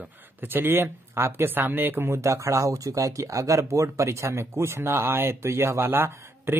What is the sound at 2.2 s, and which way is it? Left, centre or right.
Speech, right.